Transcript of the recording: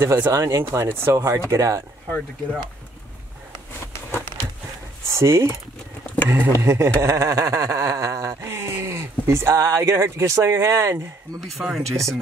If it's on an incline, it's so hard to get out. Hard to get out. See? He's you're going to hurt. You're going to slam your hand. I'm going to be fine, Jason.